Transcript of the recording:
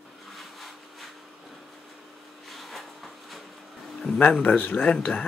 And members lend a